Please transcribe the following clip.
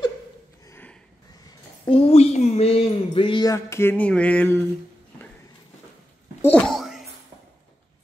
Uy, men, vea qué nivel. Uy.